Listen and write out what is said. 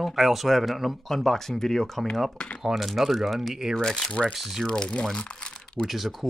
I also have an unboxing video coming up on another gun, the Arex Rex 01, which is a cool